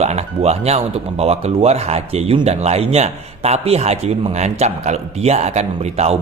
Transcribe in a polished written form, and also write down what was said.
Anak buahnya untuk membawa keluar Ha Jae-yun dan lainnya. Tapi Ha Jae-yun mengancam kalau dia akan memberitahu.